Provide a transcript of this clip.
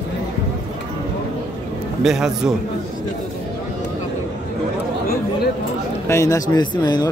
Беҳад зур. Инаш местим.